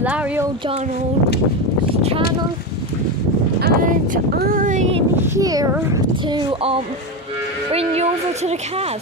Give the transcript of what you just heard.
Larry O'Donnell's channel, and I'm here to bring you over to the cave.